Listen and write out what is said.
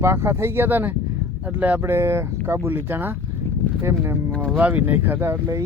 પાંખા થઈ ગયા હતા ને, એટલે આપણે કાબુલી ચણા એમને એમ વાવી નાખ્યા હતા. એટલે.